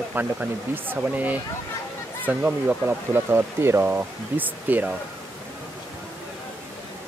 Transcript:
पाण्डुखानी 20 छ भने सङ्गम युवा क्लब ठुलाथर 13, 20-13।